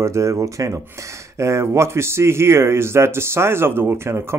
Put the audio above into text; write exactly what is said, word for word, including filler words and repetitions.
The volcano. Uh, what we see here is that the size of the volcano.